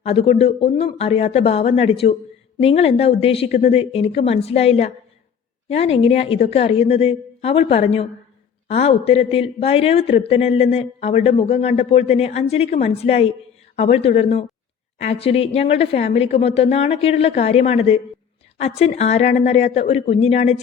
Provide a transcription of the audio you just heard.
അതുകൊണ്ട് ഒന്നും അറിയാത്ത ഭാവം നടിച്ചു. നിങ്ങൾ എന്താ ഉദ്ദേശിക്കുന്നത് എനിക്ക് മനസ്സിലായില്ല. ഞാൻ എങ്ങനെയാ ഇതൊക്കെ അറിയുന്നത്? അവൾ പറഞ്ഞു. ആ ഉത്തരത്തിൽ ഭൈരവ് തൃപ്തനല്ലെന്ന് അവളുടെ മുഖം കണ്ടപ്പോൾ തന്നെ അഞ്ജലിക്ക് മനസ്സിലായി. അവൾ തുടർന്നു. ആക്ച്വലി ഞങ്ങളുടെ ഫാമിലിക്ക് മൊത്തം നാണക്കേടുള്ള കാര്യമാണിത്. അച്ഛൻ ആരാണെന്നറിയാത്ത ഒരു കുഞ്ഞിനാണ്.